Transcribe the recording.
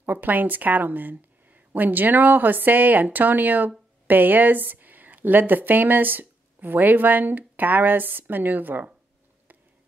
Or Plains cattlemen, when General Jose Antonio Baez led the famous Vuelvan Caras maneuver.